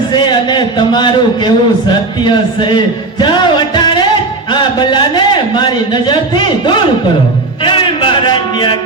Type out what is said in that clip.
છે અને તમારું કેવું સત્ય છે. જાઓ, અટાણે જ આ બલાને મારી નજરથી દૂર કરો. એવી મહારાજની.